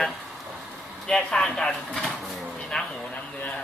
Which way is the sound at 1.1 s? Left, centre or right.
Centre.